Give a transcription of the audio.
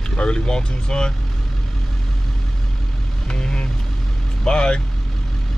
I really want to, son. Mm-hmm. Bye.